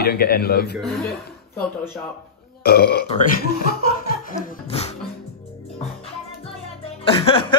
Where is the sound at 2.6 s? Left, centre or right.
Left.